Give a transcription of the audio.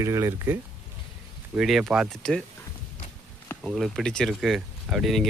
வீடுகள் இருக்குது. வீடியோ பார்த்துட்டு உங்களுக்கு பிடிச்சிருக்கு அப்படி நீங்கள்.